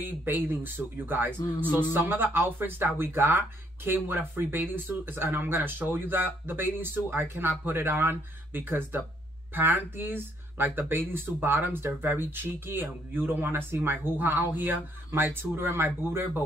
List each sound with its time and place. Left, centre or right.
0.0 s speech: right